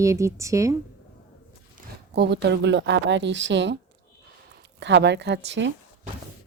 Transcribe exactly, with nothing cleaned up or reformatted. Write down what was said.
দিচ্ছে। কবুতরগুলো আবার এসে খাবার খাচ্ছে।